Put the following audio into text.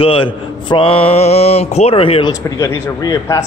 Good. Front quarter here looks pretty good. Here's your rear passenger.